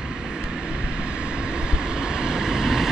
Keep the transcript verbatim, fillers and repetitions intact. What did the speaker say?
(no speech)